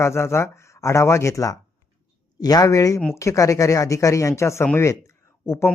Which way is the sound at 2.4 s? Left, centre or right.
Left.